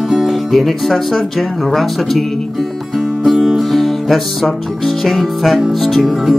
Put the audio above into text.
In excess of generosity, as subjects chained fast to